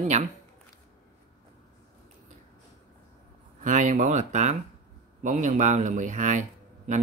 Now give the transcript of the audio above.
Nhẩm. 2 nhân 4 là 8, 4 nhân 3 là 12, 5.